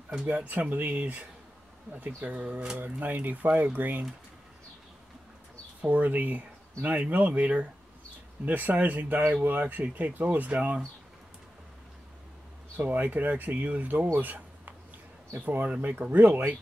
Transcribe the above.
I've got some of these, I think they're 95 grain for the 9mm, and this sizing die will actually take those down, so I could actually use those if I wanted to make a real light.